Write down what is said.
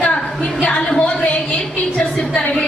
ನಿಮ್ಗೆ ಅಲ್ಲಿ ಹೋದ್ರೆ ಏನ್ ಟೀಚರ್ಸ್ ಇರ್ತಾರೆ ಹೇಳಿ?